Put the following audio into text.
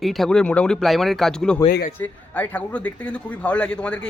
এই ঠাকুরের মোটামুটি প্রাইমারির কাজগুলো হয়ে গেছে। আর এই ঠাকুরগুলো দেখতে কিন্তু খুবই ভালো লাগে। তোমাদেরকে।